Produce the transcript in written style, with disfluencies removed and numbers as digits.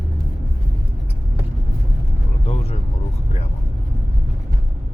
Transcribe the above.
Продовжуємо рух прямо.